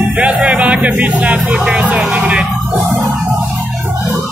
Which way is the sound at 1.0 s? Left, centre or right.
Right.